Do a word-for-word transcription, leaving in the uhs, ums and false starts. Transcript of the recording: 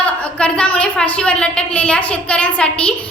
कर्जामुळे फाशीवर लटकलेल्या शेतकऱ्यांसाठी.